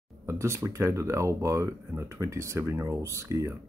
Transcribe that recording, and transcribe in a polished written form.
A dislocated elbow in a 27-year-old skier.